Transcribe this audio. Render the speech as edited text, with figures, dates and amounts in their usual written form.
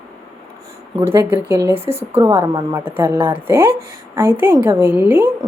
గుడి దగ్గరికి వెళ్ళేసి శుక్రవారం అనమాట తెల్లారితే. అయితే ఇంకా వెళ్ళి.